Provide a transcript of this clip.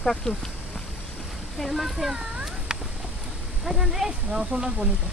Cactus. Pero más feo. Ay, Andrés. No, son más bonitos.